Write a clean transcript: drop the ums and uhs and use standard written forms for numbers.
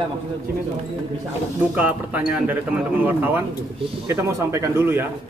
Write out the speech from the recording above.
Buka pertanyaan dari teman-teman wartawan, kita mau sampaikan dulu ya.